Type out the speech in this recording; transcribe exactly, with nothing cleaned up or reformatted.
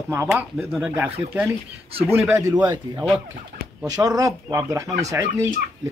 مع بعض نقدر نرجع الخير تاني. سيبوني بقى دلوقتي اوكل واشرب وعبد الرحمن يساعدني.